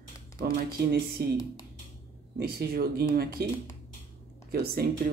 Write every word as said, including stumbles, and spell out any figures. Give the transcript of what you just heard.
Vamos aqui nesse, nesse joguinho aqui, que eu sempre